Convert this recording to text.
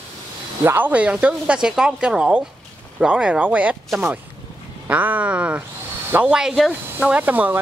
Rổ thì đằng trước chúng ta sẽ có một cái rổ. Rổ này rổ quay S110. Rổ quay chứ, nó quay S110.